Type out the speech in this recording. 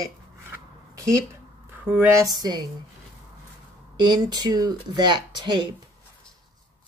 Keep pressing into that tape.